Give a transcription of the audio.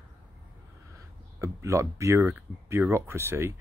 Like bureaucracy.